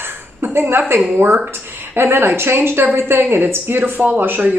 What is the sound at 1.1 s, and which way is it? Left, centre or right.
Speech, right.